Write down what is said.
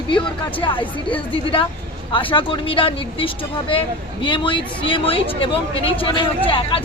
বিওর কাছে আইসিডিএস দিদিরা, আশাকর্মীরা নির্দিষ্টভাবে বিএমওইচ, সিএমওইচ এবং এনএইচএম হচ্ছে একাধিক।